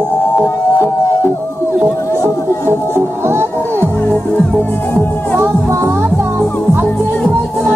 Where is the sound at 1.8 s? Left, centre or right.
Right.